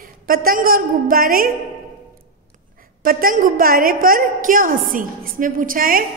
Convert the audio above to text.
पतंग और गुब्बारे, पतंग गुब्बारे पर क्यों हंसी, इसमें पूछा है।